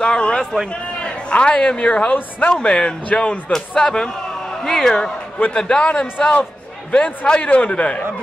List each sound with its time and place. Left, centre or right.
0.0 s a woman's voice: centre
2.5 s speech: centre
3.5 s a man's voice: centre